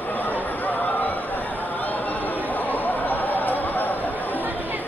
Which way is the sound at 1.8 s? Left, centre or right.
Left.